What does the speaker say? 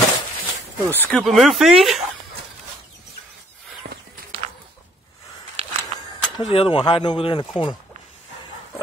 Little scoop of moo feed. Where's the other one hiding over there in the corner?